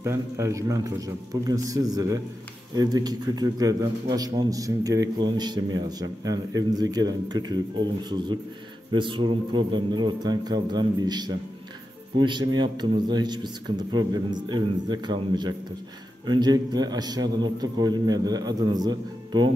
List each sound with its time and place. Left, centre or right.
0.0 s a man's voice: centre